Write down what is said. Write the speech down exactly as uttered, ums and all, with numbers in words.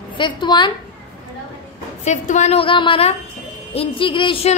Fifth one fifth one होगा हमारा integration.